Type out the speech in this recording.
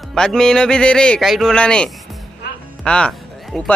बाद में इन्हें भी दे रे, काई टोना ने। हाँ, ऊपर।